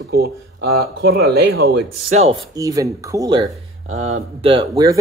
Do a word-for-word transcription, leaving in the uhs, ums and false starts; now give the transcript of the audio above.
Cool. Uh, Corralejo itself, even cooler. Um, the where